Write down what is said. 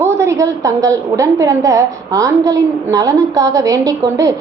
சகோதரிகள் தங்கள் உடன் பிறந்த ஆண்களின் நலனுக்காக வேண்டிக் கொண்டு.